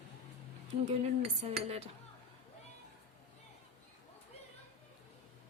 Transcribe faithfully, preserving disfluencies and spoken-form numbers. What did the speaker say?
Gönül meseleleri.